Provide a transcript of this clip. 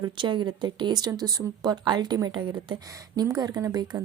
ರುಚಿಯಾಗಿರುತ್ತೆ, ಟೇಸ್ಟ್ ಅಂತೂ super ultimate ಆಗಿರುತ್ತೆ. ನಿಮ್ಗೆ ಯಾರಿಗಾನ ಬೇಕಂದ್ರೆ.